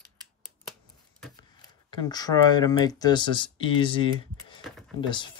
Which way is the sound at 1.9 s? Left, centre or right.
Centre.